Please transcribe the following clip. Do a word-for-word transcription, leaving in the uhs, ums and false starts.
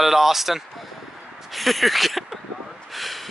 It, Austin.